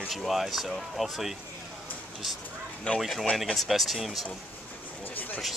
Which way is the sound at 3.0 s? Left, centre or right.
Centre.